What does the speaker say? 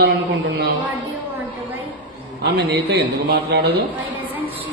కొనాలనుకుంటున్నావు? What do you want to buy? ఆమె నీతో ఎందుకు మాట్లాడదు? Why doesn't she